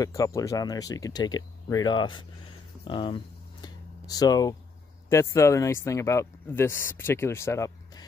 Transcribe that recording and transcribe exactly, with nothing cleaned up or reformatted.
Quick couplers on there so you could take it right off. Um, so that's the other nice thing about this particular setup.